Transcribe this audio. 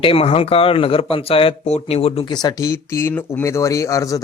महांकाळ नगरपंचायत पोटनिवडणुकीसाठी तीन उमेदवारी अर्ज.